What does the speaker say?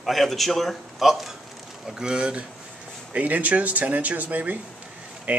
I have the chiller up a good 8 inches, 10 inches maybe.